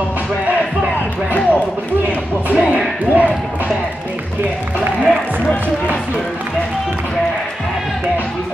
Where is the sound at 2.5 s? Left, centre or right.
Right.